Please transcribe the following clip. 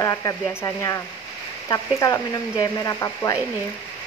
Olahraga biasanya. Tapi kalau minum jahe merah Papua ini,